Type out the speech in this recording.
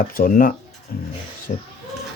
บสนเนาะ ชุด